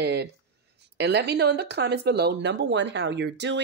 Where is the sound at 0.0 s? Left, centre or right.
Right.